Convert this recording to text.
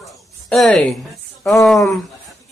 Hey.